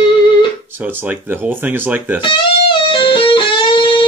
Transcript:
So it's like the whole thing is like this.